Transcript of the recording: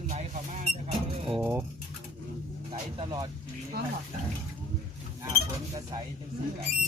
ไหลเข้ามานะครับ โอ้ ไหลตลอดปีครับหน้าฝนก็ใสจังซี่แหละ